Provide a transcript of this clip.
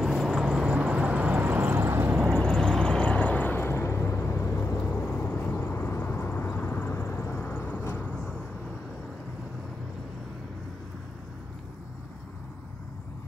(no speech)